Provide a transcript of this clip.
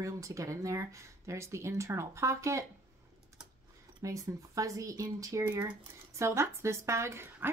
Room to get in there. There's the internal pocket. Nice and fuzzy interior. So that's this bag. I